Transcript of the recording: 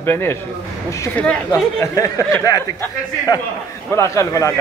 بانيش وش شوفي خلعتك. بالعقل بالعقل.